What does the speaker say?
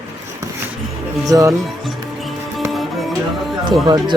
জল, তোফাজ্জল।